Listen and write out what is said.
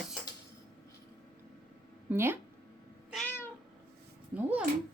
Ні? Ну ладно.